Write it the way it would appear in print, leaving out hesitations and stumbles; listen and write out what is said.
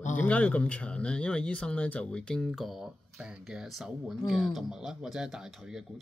點解要咁長呢？因為醫生咧就會經過病人嘅手腕嘅動脈啦，或者係大腿嘅股。